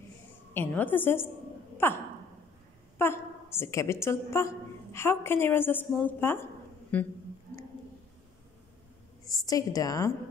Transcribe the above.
And what is this? Pa. Pa. The capital Pa. How can I write the small pa? Stick down.